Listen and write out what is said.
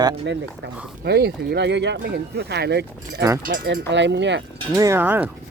เล่นเด็กต่ำเฮ้ยถืออะไรเยอะแยะไม่เห็นช่วยถ่ายเลย ฮะ อะไรมึงเนี่ย นี่ไง